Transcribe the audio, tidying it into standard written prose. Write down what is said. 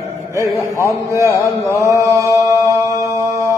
Ey hamd Allah.